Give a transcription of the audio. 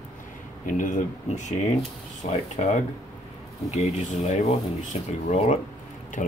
Into the machine, slight tug, engages the label, and you simply roll it till